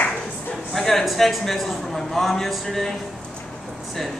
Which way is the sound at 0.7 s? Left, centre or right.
Centre.